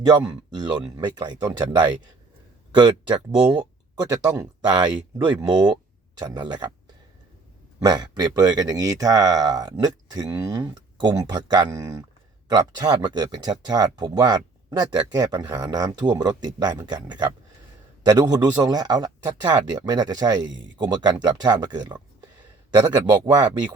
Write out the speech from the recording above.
ย่อมหล่นไม่ไกลต้นฉันใด เกิดจากโม้ก็จะต้องตายด้วยโม้ฉันนั้นแหละครับ แม่เปรียบเปรยกันอย่างนี้ถ้านึกถึงกุมภกันกลับชาติมาเกิดเป็นชัชชาติ ผมว่าน่าจะแก้ปัญหาน้ำท่วมรถติดได้เหมือนกันนะครับ แต่ดูหุ่นดูทรงแล้วเอาละชัชชาติเนี่ยไม่น่าจะใช่กุมภกันกลับชาติมาเกิดหรอก แต่ถ้าเกิดบอกว่ามี